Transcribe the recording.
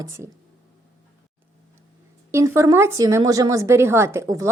Інформацію ми можемо зберігати у